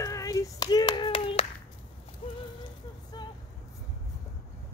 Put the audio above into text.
Nice, dude.